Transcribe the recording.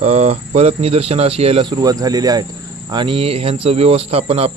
परत निदर्शनास यायला सुरुवात झालेली आहेत आणि ह्यांचं व्यवस्थापन.